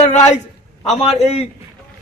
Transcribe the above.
Rise আমার এই।